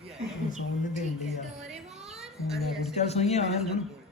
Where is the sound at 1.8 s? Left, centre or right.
Centre.